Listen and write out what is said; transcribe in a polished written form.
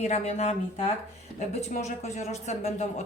Ramionami, tak? Być może koziorożce będą